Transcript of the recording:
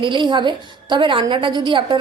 নিলেই হবে। তবে রান্নাটা যদি আপনারা